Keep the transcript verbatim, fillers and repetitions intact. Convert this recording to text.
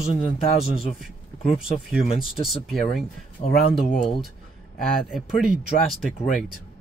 Thousands and thousands of groups of humans disappearing around the world at a pretty drastic rate.